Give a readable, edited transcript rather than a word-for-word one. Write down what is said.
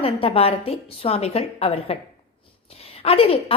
பாரதி சுவாமிகள் அவர்கள். அதில்.